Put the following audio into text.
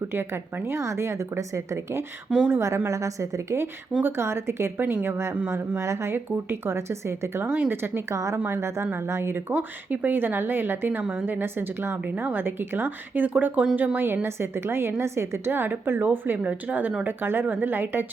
குட்டியாக கட் பண்ணி அதையும் அது கூட சேர்த்துருக்கேன். 3 வரமிளகாய் சேர்த்துருக்கேன். உங்கள் காரத்துக்கு ஏற்ப நீங்கள் மிளகாயை கூட்டி குறைச்சி சேர்த்துக்கலாம். இந்த சட்னி காரமாக இருந்தால் தான் நல்லா இருக்கும். இப்போ இதை நல்லா எல்லாத்தையும் நம்ம வந்து என்ன செஞ்சுக்கலாம் அப்படின்னா வதக்கிக்கலாம். இது கூட கொஞ்சமாக எண்ணெய் சேர்த்துக்கலாம். எண்ணெய் சேர்த்துட்டு அடுப்பை லோ ஃப்ளேமில் வச்சுட்டு அதனோட கலர் வந்து லைட்டாக